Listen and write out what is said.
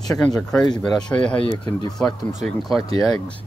Chickens are crazy, but I'll show you how you can deflect them so you can collect the eggs.